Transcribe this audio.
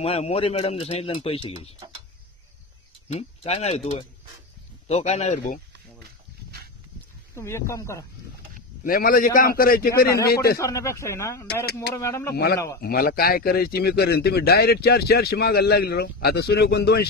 मोरे मॅडमने सांगितलं ना पैसे घ्यायचे. हं? काय नाही तो तो काय नाही रे भाऊ. तुम्ही एक काम करा. नाही, मला जे काम करायचे करीन मी ते. करण्यापेक्षा आहे ना, डायरेक्ट मोरे मॅडमला मला काय करायची मी करेन. तुम्ही डायरेक्ट 400 400 मागायला लागले राव. आता सुने कोण 200.